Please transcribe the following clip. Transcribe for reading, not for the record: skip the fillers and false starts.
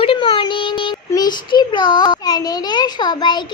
Morning, মিষ্টি blog চ্যানেলে সবাইকে।